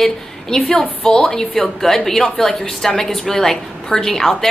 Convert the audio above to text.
And you feel full and you feel good, but you don't feel like your stomach is really like purging out there.